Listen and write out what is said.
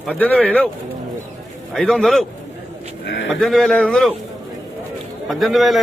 18,500, 18,500, 18,000.